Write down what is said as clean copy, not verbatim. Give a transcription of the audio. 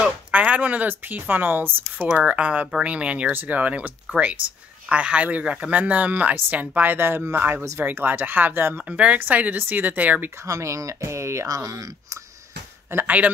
I had one of those pFunnels for Burning Man years ago, and it was great. I highly recommend them. I stand by them. I was very glad to have them. I'm very excited to see that they are becoming an item.